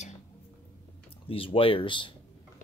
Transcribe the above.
These wires.